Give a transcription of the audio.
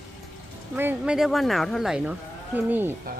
ไม่ได้ว่าหนาวเท่าไหร่เนาะที่นี่